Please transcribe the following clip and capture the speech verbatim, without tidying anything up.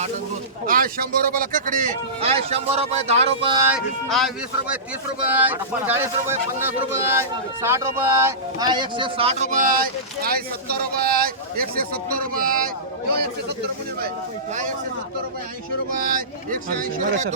I शंभर रुपयाला ककडी, I शंभर रुपये, दहा रुपये, आय वीस रुपये, तीस रुपये, चाळीस रुपये, पन्नास रुपये, साठ रुपये, आय एकशे साठ रुपये, आय सत्तर रुपये, एकशे सत्तर रुपये, जो एकशे सत्तर रुपये, आय एकशे सत्तर रुपये, ऐंशी रुपये, एकशे ऐंशी रुपये.